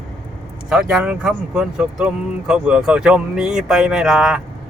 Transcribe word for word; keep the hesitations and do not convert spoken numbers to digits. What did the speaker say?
สาวจันทร์คำควรสุขตรมเขาเบื่อเขาชมนี้ไปไม่ลา